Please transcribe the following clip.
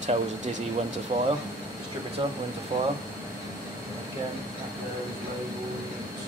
Tells a dizzy when to fire, distributor when to fire. Again, that there is labelled.